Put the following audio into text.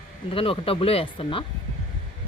అందుకని ఒక టబ్బులో వేస్తున్నా.